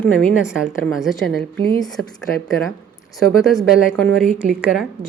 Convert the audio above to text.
नवीन असाल तर माझं channel please subscribe करा, सोबतच बेल आयकॉनवरही क्लिक करा.